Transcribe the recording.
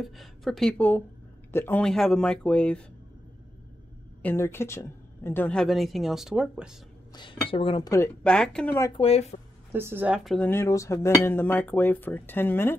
For people that only have a microwave in their kitchen and don't have anything else to work with. So we're going to put it back in the microwave. This is after the noodles have been in the microwave for 10 minutes.